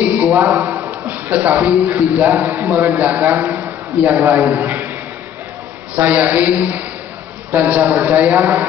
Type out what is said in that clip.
Kuat, tetapi tidak merendahkan yang lain. Saya yakin dan saya percaya.